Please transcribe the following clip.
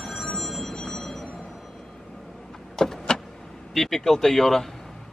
Typical Toyota.